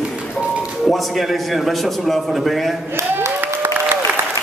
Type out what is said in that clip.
Once again, ladies and gentlemen, let's show some love for the band.